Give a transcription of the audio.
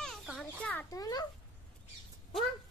कहाँ से आते हैं ना? हाँ।